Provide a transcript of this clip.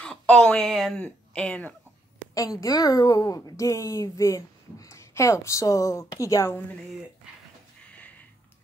Oh, and Girl didn't even help, so he got eliminated.